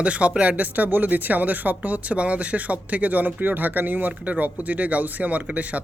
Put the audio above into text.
আমাদের শপের অ্যাড্রেসটা বলে দিচ্ছি। আমাদের শপটা হচ্ছে বাংলাদেশের সব থেকে জনপ্রিয় ঢাকা নিউ মার্কেটের অপোজিটে গাউসিয়া মার্কেটের 7।